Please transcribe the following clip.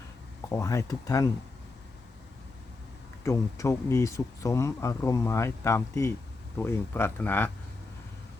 ขอให้ทุกท่าน จงโชคดีสุขสมอารมณ์หมายตามที่ตัวเองปรารถนา